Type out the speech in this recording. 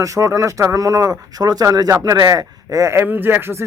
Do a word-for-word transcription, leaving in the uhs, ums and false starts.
ষোলো ট্রানজিস্টার মনে ষোলো চ্যানেলের যে আপনার এম জি একশো।